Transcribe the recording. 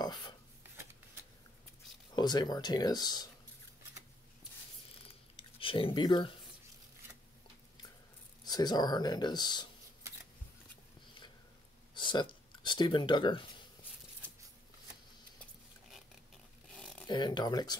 Off. Jose Martinez, Shane Bieber, Cesar Hernandez, Seth Steven Duggar, and Dominic Smith.